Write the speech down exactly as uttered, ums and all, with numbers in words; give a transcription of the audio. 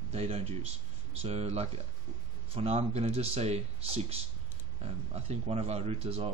they don't use. So like for now, I'm gonna just say six. Um, I think one of our routers are.